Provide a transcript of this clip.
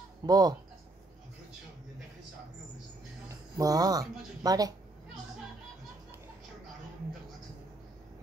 뭐? 뭐? 말해.